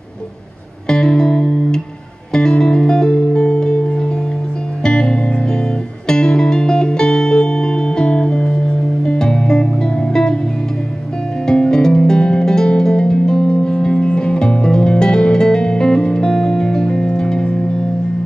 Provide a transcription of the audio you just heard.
(no speech)